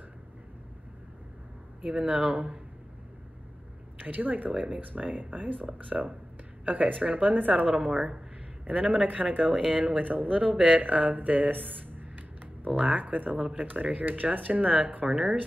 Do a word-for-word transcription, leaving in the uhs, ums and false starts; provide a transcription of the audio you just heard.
Even though I do like the way it makes my eyes look. So, okay, so we're gonna blend this out a little more. And then I'm gonna kinda go in with a little bit of this black with a little bit of glitter here, just in the corners.